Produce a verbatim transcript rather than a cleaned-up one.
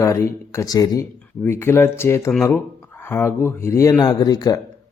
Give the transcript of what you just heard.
ಕಚೇರಿ, ವಿಕಲಚೇತನರು ಹಾಗೂ ಹಿರಿಯ ನಾಗರಿಕ.